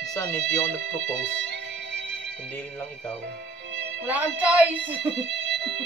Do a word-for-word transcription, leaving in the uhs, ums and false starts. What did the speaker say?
Sana hindi ako nag-propose. Kundi rin lang ikaw. Wala kang choice!